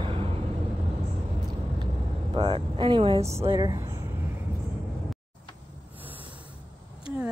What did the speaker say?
But anyways, later. Yeah,